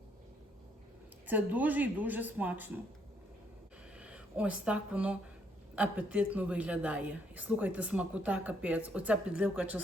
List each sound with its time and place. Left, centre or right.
1.3 s a woman's voice: centre
3.9 s a woman's voice: centre